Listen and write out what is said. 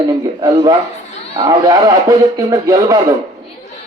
ನಿಮ್ಗೆ ಅಲ್ವಾ? ಅವ್ರು ಯಾರು ಅಪೋಸಿಟ್ ಟೀಮ್ನ ಗೆಲ್ಬಾರ್ದು.